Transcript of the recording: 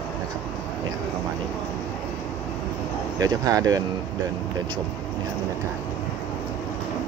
นะครับเนี่ยประมาณนี้ เดี๋ยวจะพาเดินชมเนี่ยบรรยากาศ